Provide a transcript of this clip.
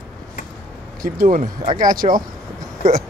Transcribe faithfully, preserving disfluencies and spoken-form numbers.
Keep doing it. I got y'all.